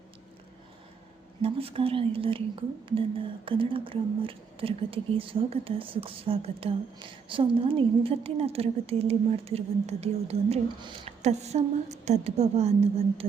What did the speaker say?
ನಮಸ್ಕಾರ ಎಲ್ಲರಿಗೂ, ನನ್ನ ಕನ್ನಡ ಗ್ರಾಮರ್ ತರಗತಿಗೆ ಸ್ವಾಗತ ಸುಸ್ವಾಗತ. ಸೊ ನಾನು ಇವತ್ತಿನ ತರಗತಿಯಲ್ಲಿ ಮಾಡ್ತಿರುವಂಥದ್ದು ಯಾವುದು ಅಂದರೆ ತತ್ಸಮ ತದ್ಭವ ಅನ್ನುವಂಥದ್ದು.